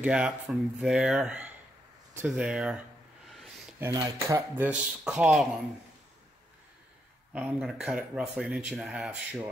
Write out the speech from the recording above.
Gap from there to there, and I cut this column. I'm going to cut it roughly 1.5 inches short.